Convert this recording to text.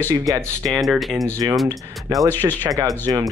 So you've got standard and zoomed. Now let's just check out zoomed.